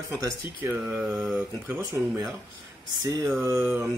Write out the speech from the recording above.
Fantastique qu'on prévoit sur Nouméa, c'est un